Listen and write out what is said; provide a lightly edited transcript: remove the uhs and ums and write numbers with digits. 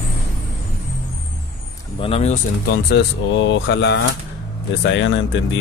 Bueno amigos, entonces ojalá les hayan entendido.